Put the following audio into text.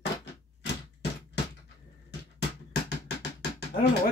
I don't know what.